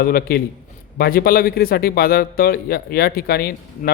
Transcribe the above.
बाजूला केली. भाजीपाला विक्रीसाठी बाजारतळ या ठिकाणी.